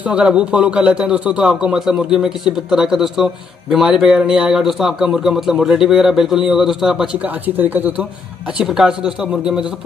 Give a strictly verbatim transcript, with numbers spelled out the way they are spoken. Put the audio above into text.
अगर आप वो फॉलो कर लेते हैं दोस्तों तो आपको मतलब मुर्गी में किसी भी तरह का दोस्तों बीमारी वगैरह नहीं आएगा दोस्तों। आपका मुर्गा मतलब मोर्टेलिटी वगैरह बिल्कुल नहीं होगा दोस्तों। आप अच्छी अच्छी तरीके से दोस्तों अच्छी प्रकार से दोस्तों मुर्गे में दोस्तों।